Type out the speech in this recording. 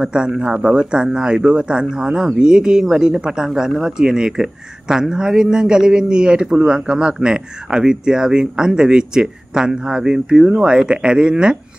තණ්හා, භව තණ්හා, විභව තණ්හා නම් වේගයෙන් වැඩෙන්න පටන් ගන්නවා කියන එක. තණ්හාවෙන් නම් ගැලවෙන්නේ ඒ අයට පුළුවන් කමක් නැහැ. අවිද්‍යාවෙන් අන්ධ වෙච්ච, තණ්හාවෙන් පිරුණු අයට ඇරෙන්න.